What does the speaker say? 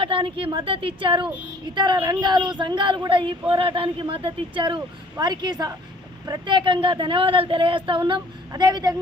పోరాటానికి మద్దతు ఇచ్చారు. ఇతర రంగాలు, సంఘాలు కూడా ఈ పోరాటానికి మద్దతు ఇచ్చారు. వారికి ప్రత్యేకంగా ధన్యవాదాలు తెలియజేస్తూ ఉన్నాం. అదేవిధంగా.